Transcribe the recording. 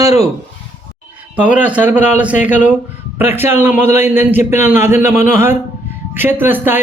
పౌర సరఫరాల శాఖలో ప్రక్షాళన మొదలైందని చెప్పిన నాదెండ్ల మనోహర్ క్షేత్రస్థాయి.